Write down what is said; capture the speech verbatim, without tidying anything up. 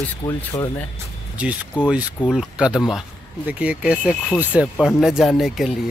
School छोड़ने, जिसको school Kadma. देखिए कैसे खुश है पढ़ने जाने के लिए।